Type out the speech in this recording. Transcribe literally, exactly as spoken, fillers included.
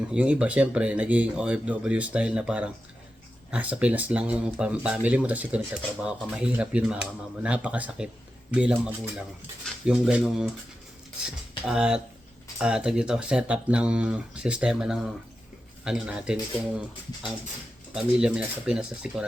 Yung iba, syempre, naging O F W style na parang nasa Pinas lang yung pam- family mo, tapos ikaw nagtatrabaho ka. Mahirap yun, mga kamamo. Napakasakit bilang magulang. Yung ganong at uh, tag dito, setup ng sistema ng ano natin, kung ang pamilya mo nasa Pinas, tapos ikaw.